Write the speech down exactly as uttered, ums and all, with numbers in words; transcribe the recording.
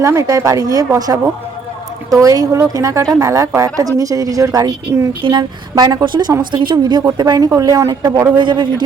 এটাই বাড়ি গিয়ে বসাবো। তো এই হলো কেনাকাটা মেলা। কয়েকটা জিনিস এই রিজোর গাড়ি কেনার বায়না করছিল, সমস্ত কিছু ভিডিও করতে পারিনি, করলে অনেকটা বড় হয়ে যাবে ভিডিও।